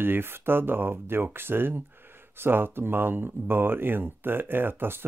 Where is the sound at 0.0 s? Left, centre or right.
Right.